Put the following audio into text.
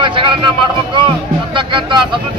ಸಮಾವೇಶಗಳನ್ನ ಮಾಡಬೇಕು ಅಂತಕ್ಕಂಥ.